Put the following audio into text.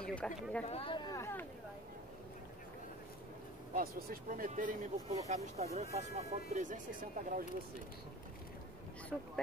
Yuca, mira. Ó, se vocês prometerem me colocar no Instagram, eu faço uma foto 360 graus de vocês. Super.